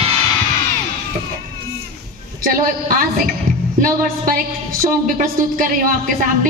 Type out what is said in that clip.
चलो आज एक नव वर्ष पर एक सॉन्ग भी प्रस्तुत कर रही हूँ आपके सामने।